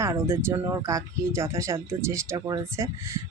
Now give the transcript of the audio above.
আর ওদের জন্য ওর কাকি যথাসাধ্য চেষ্টা করেছে।